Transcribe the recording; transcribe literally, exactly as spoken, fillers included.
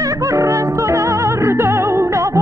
Resonar de una.